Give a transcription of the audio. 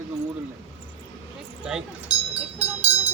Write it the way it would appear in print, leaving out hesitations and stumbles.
மூடு இல்லை.